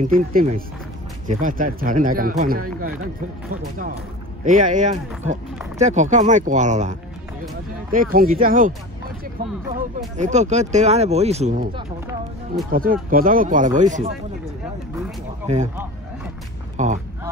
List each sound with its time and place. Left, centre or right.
0.0 s speech: right
4.5 s speech: right
9.8 s speech: right
12.7 s speech: right
15.4 s speech: right
16.7 s a sound: right